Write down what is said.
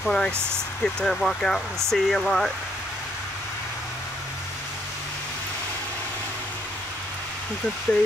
When I get to walk out and see a lot. The